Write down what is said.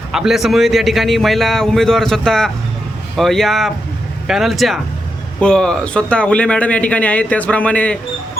आपल्या समवेत या ठिकाणी महिला उमेदवार स्वतः या पॅनलच्या स्वतः हुले मॅडम या ठिकाणी आहेत. त्याचप्रमाणे.